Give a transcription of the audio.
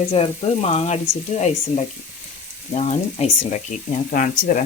ചേർത്ത് മാങ്ങ അടിച്ചിട്ട് ഐസ് ഉണ്ടാക്കി. ഞാനും ഐസ് ഉണ്ടാക്കി. ഞാൻ കാണിച്ചു തരാം.